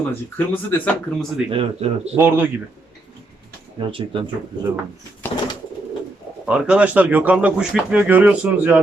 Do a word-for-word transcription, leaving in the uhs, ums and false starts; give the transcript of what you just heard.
Kırmızı desen kırmızı değil. Evet evet. Bordo gibi. Gerçekten çok güzel olmuş. Arkadaşlar, Gökhan'da kuş bitmiyor, görüyorsunuz ya.